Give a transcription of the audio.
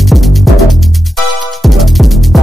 (no speech)